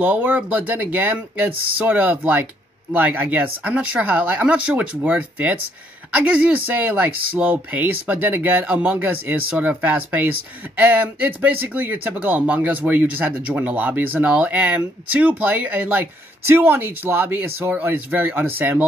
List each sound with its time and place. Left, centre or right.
0.0 s speech: right